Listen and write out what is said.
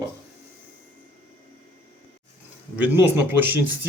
Відносно площин.